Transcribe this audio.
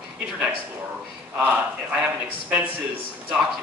Internet Explorer. I have an expenses document.